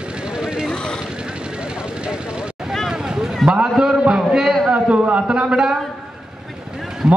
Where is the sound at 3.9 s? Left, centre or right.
Right.